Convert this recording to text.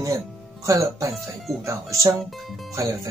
念，快乐伴随悟道而生，快乐在。